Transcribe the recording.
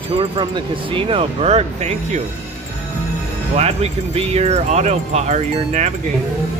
Tour from the casino. Berg, thank you. Glad we can be your auto or your navigator.